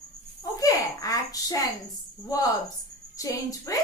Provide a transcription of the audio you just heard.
Okay, actions, verbs change with.